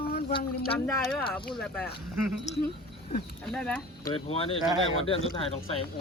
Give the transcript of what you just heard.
จำได้ด้วยเหรอพูดอะไรไปอ่ะ จำได้ไหม เปิดหัวนี่แสดงว่าเดือนสุดท้ายต้องใส่